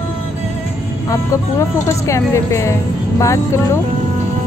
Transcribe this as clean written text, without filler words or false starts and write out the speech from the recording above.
आपका पूरा फोकस कैमरे पे है, बात कर लो।